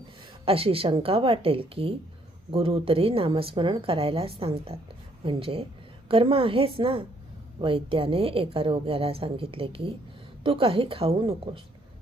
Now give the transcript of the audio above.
अशी शंका वाटेल की गुरु तरी नामस्मरण करायला सांगतात, म्हणजे कर्म आहेच ना. वैद्याने एका रोग्याला सांगितले की तू काही खाऊ नकोस.